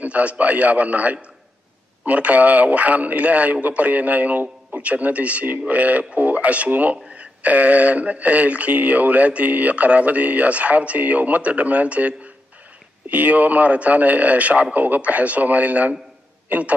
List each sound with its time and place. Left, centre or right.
0.0 s a man's voice: right